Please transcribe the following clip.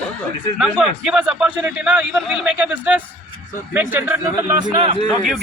ನಮಗೂ give us opportunity na, even we'll make a business, make gender neutral laws na. No, give.